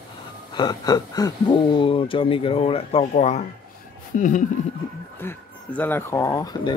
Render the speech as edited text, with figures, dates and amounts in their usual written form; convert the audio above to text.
Bu cho micro lại to quá. Rất là khó để.